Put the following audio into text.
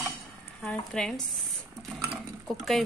Hi friends, కుక్క.